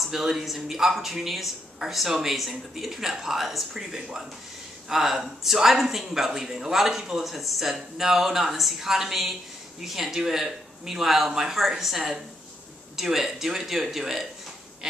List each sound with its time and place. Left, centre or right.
0.0 s speech: centre